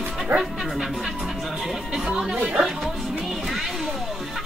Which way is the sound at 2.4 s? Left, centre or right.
Right.